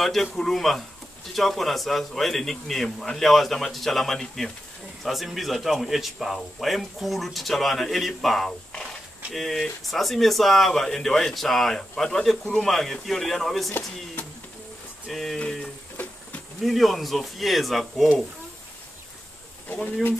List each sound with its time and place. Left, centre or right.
0.0 s speech: centre
15.0 s speech: centre
16.6 s speech: centre
19.7 s speech: left